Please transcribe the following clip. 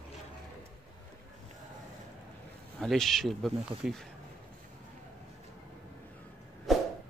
معلش البامية خفيفة.